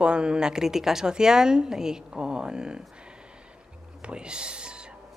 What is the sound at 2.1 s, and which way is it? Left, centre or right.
Speech, right.